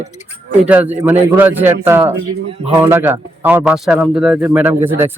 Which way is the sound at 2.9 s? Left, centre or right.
Centre.